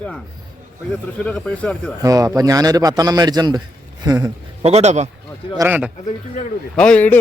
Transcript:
ഇത് തൃശ്ശൂരൊക്കെ പൈസ അടിച്ചതാ. ഓ, അപ്പം ഞാനൊരു 10 എണ്ണം മേടിച്ചിട്ടുണ്ട്. പൊക്കോട്ടെ, അപ്പം ഇറങ്ങട്ടെ. ഓ, ഇട്.